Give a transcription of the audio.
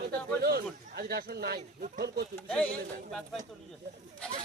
আজ রেশন নাই, মুই ফোন করছি।